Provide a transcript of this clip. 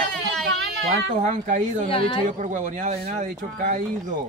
¿Cuántos han caído? No he dicho yo por huevoneada ni nada, he dicho caído.